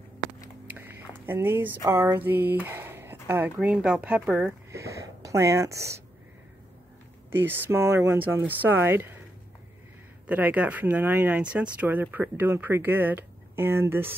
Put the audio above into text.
And these are the green bell pepper plants, these smaller ones on the side that I got from the 99-cent store. They're doing pretty good. And this